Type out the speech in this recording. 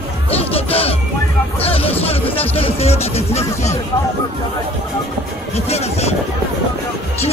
Ouvre ton cœur et reçois le message que le Seigneur t'a destiné ce soir. Mon frère, ma soeur. Tu